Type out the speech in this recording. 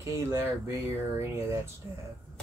Tequila or beer or any of that stuff.